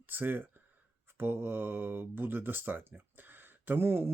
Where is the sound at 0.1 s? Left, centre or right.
Right.